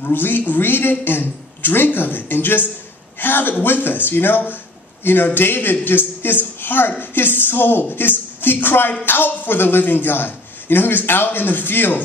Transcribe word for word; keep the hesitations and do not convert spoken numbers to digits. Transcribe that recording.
Read it and drink of it and just have it with us, you know. You know, David, just his heart, his soul, his he cried out for the living God. You know, he was out in the field.